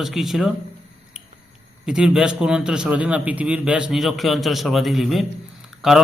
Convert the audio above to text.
কী ছিল? পৃথিবীর ব্যাস কোন অঞ্চলে সর্বাধিক? না, পৃথিবীর ব্যাস নিরক্ষীয় অঞ্চলে সর্বাধিক লিখবে। কারণ।